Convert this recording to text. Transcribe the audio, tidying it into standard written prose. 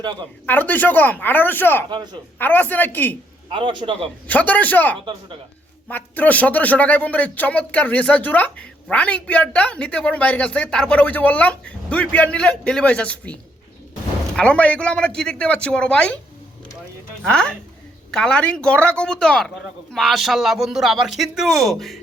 টাকা কম। আরো 200 কম, 1800। 1800। আরো আছে নাকি? আরো 100 টাকা কম। 1700। 1700 টাকা। মাত্র 1700 টাকায় বন্ধুরা এই চমৎকার রেসার জোড়া রানিং পেয়ারটা নিতে পারবেন বাইরের কাছ থেকে। তারপরে ওই যে বললাম, দুই পেয়ার নিলে delivery charge free. Alam ভাই, এগুলো আমরা কি দেখতে পাচ্ছি বড় ভাই? হ্যাঁ, কালারিং গররা কবুতর। মাশাল্লাহ বন্ধুরা, আবার কিন্তু।